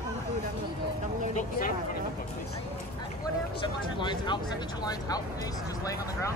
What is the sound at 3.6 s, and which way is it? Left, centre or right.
Speech, centre.